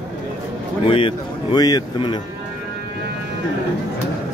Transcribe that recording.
17 million.